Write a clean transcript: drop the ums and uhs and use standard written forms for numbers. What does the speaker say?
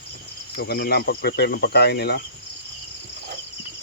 So ganun lang pag-prepare ng pagkain nila.